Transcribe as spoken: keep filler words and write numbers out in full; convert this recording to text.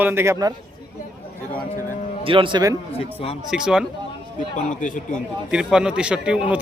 বলেন দেখি আপনার। Zero one seven zero one seven six one six one তিপ্পান্ন তেষট্টি উনত্রিশ। তিপ্পান্ন তেষট্টি।